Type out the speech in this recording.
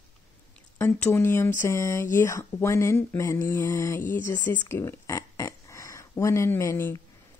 Antonyms हैं, ये one and many है, ये जैसे इसके one and many.